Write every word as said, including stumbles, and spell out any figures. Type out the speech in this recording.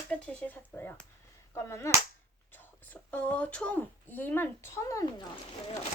깨끗이 씻었어요. 그러면은 어, 총 이만 천 원이 나왔어요.